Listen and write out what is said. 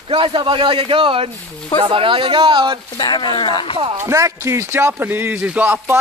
Guys, I'm gonna get going. Nick, he's Japanese, he's got a